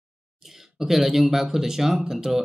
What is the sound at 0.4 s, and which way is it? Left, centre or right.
Speech, centre.